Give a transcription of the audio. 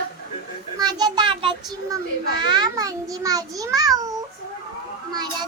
माझ्या दादाची मम्मा म्हणजे माझी माऊ. माझ्या.